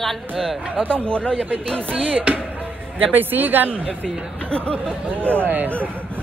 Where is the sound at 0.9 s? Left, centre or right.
Left.